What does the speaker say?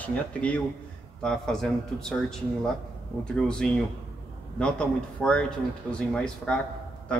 Caixinha trio, tá fazendo tudo certinho lá. O triozinho não tá muito forte, um triozinho mais fraco. Tá.